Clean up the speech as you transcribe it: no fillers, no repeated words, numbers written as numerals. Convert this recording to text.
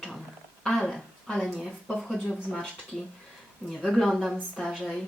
Ale nie, powchodziło w zmarszczki, nie wyglądam starzej.